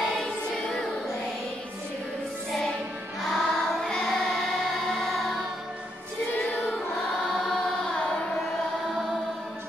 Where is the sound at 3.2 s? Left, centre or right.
Centre.